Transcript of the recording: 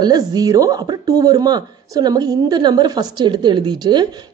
முதல்ல 0 அப்புறம் 2 வருமா? ஸோ நமக்கு இந்த நம்பரை ஃபஸ்ட்டு எடுத்து எழுதிட்டு.